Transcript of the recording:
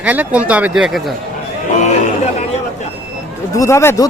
খাইলে কমতে হবে 2-1 হাজার। দুধ হবে, দুধ।